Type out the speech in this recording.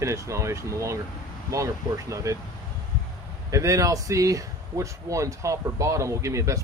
10-inch denomination, the longer portion of it. And then I'll see which one, top or bottom, will give me the best